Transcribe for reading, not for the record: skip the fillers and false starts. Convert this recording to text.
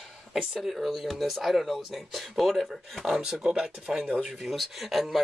I said it earlier in this, I don't know his name, but whatever. So go back to find those reviews, and my